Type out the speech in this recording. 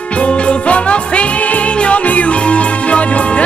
Hol van a fény, ami úgy ragyog?